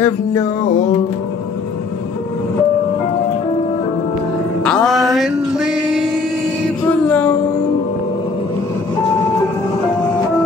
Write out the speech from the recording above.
Have known. I live alone.